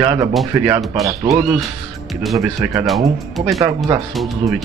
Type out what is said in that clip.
Bom feriado para todos, que Deus abençoe cada um. Comentar alguns assuntos do vídeo.